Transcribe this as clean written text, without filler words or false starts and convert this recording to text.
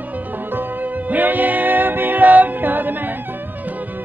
Will you be loving another man?